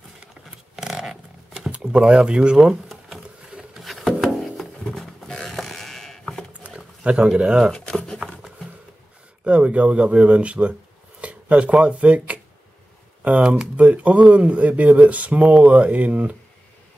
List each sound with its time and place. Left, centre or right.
0.7 s a sound: centre
1.8 s speech: centre
3.4 s patter: centre
3.8 s music: centre
6.6 s dog: centre
7.7 s a sound: centre
9.4 s speech: right